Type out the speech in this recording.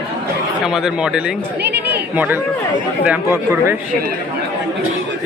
আমাদের model ramp walk করবে।